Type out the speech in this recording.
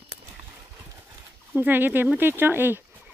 Giờ thì mới tới cho ê.